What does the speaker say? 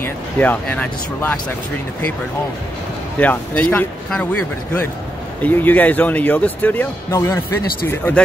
It. Yeah. And I just relaxed. I was reading the paper at home. Yeah. It's kind of weird, but it's good. You guys own a yoga studio? No, we own a fitness studio. Oh,